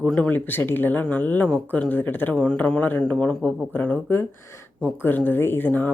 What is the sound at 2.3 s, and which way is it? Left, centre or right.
Speech, centre.